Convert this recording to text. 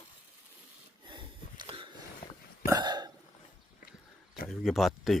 자, 여기 밭도.